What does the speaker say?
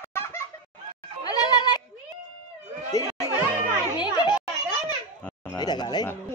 Tidak, galai.